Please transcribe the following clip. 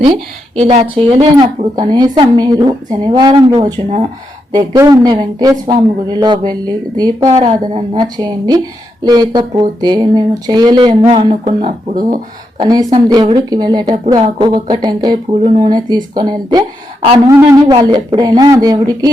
ఇలా చేయలేనప్పుడు కనీసం మీరు శనివారం రోజున దగ్గర ఉండే వెంకటేశ్వర స్వామి గుడిలో వెళ్ళి దీపారాధన చేయండి. లేకపోతే మేము చేయలేము అనుకున్నప్పుడు కనీసం దేవుడికి వెళ్ళేటప్పుడు ఆకు ఒక్క టెంకాయ పూలు నూనె తీసుకొని వెళ్తే ఆ నూనెని వాళ్ళు ఎప్పుడైనా దేవుడికి.